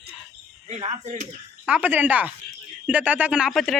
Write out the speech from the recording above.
42ஆ? இந்த தாத்தாக்கு 42.